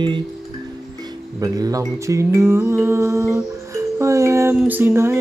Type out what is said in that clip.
Bận lòng chi nữa, hỡi em xin hãy.